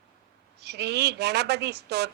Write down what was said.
Shri Ganapati.